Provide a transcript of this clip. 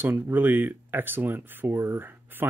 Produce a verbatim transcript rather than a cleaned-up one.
One really excellent for finding.